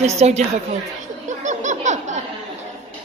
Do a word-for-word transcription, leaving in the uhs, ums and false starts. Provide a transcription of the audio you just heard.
It's so difficult.